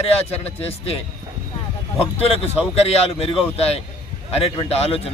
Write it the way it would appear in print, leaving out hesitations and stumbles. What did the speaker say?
కార్యాచరణ చేస్తే భక్తులకు సౌకర్యాలు మెరుగవుతాయి అనేటువంటి ఆలోచన.